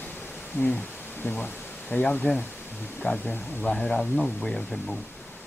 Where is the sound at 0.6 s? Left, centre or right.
Left.